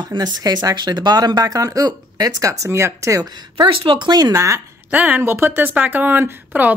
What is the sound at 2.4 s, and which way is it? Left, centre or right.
Speech, right.